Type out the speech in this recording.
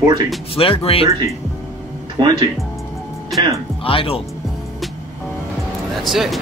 40, Flare green. 30, 20, 10. Idle. That's it.